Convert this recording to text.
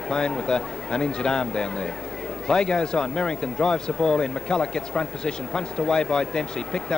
Payne with an injured arm down there. Play goes on. Merrington drives the ball in. McCulloch gets front position, punched away by Dempsey, picked up